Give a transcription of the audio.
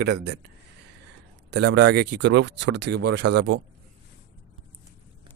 Greater than. তাহলে আমরা আগে কি করব? ছোট থেকে বড় সাজাবো।